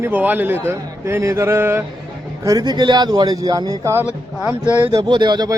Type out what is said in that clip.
भाऊ आलेले इथं, त्यांनी तर खरेदी केली आज घोड्याची आणि काल आमच्या इथं बोदेवाच्या.